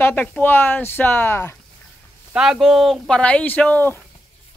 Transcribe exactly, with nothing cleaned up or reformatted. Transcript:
Tatagpuan sa Tagong Paraiso.